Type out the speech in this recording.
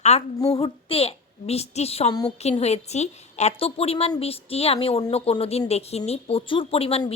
আগ মুহূর্তে বৃষ্টির সম্মুখীন হয়েছি। এত পরিমাণ বৃষ্টি আমি অন্য কোনো দিন দেখিনি, প্রচুর পরিমাণ।